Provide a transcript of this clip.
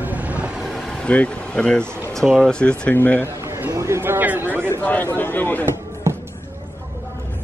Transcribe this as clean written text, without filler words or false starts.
Big, and there's Taurus' thing there.